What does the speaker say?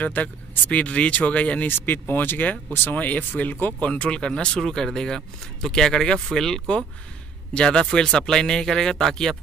तक speed reach हो गया, यानी स्पीड पहुंच गया, उस समय ये फ्यूल को कंट्रोल करना शुरू कर देगा। तो क्या करेगा, फ्यूल को ज़्यादा फ्यूल सप्लाई नहीं करेगा ताकि आप।